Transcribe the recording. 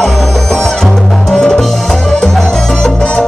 (no speech)